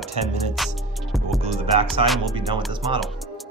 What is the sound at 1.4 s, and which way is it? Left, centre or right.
Music, centre.